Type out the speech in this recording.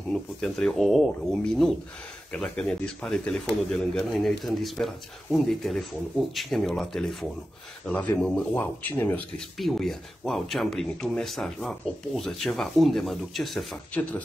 Nu putem trăi o oră, un minut, că dacă ne dispare telefonul de lângă noi, ne uităm disperați. Unde-i telefonul? Cine mi-a luat telefonul? Îl avem în mână. Wow, cine mi-a scris? Piuie. Wow, ce am primit? Un mesaj, wow, o poză, ceva. Unde mă duc? Ce să fac? Ce trebuie